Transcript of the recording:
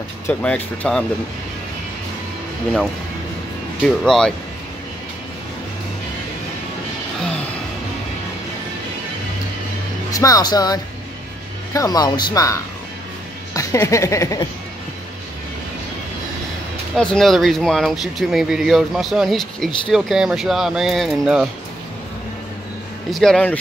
Took my extra time to, you know, do it right. Smile, son. Come on, smile. That's another reason why I don't shoot too many videos. My son, he's still camera shy, man, and he's got to understand.